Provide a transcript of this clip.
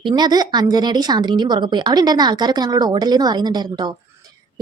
പിന്നെ അത് അഞ്ജനയുടെയും ശാന്തിനിയുടെയും പുറകെ പോയി. അവിടെ ഉണ്ടായിരുന്ന ആൾക്കാരൊക്കെ ഞങ്ങളോട് ഓടല്ലേന്ന് പറയുന്നുണ്ടായിരുന്നു കേട്ടോ.